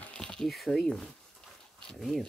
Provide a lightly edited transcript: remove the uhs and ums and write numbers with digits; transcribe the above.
Les feuilles, vous savez,